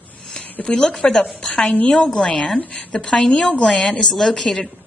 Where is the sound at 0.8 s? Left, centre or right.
Centre.